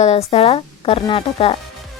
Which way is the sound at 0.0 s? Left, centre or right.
Centre.